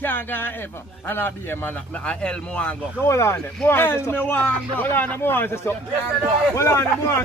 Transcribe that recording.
Can't go heaven. And I be a man, a hell me want go. No, hold on there. Hell me want go. Hold on, I want to say something. Hold on, I want.